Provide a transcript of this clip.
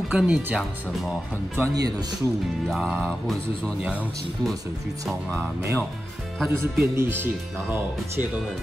不跟你讲什么很专业的术语啊，或者是说你要用几度的水去冲啊，没有，它就是便利性，然后一切都很。